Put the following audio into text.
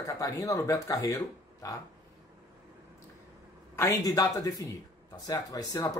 Catarina, no Beto Carrero, tá? Ainda em data a definir, tá certo? Vai ser na